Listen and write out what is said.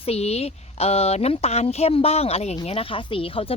สีน้ำตาลเข้มบ้างอะไรอย่างเงี้ยนะคะ สีเขาจะ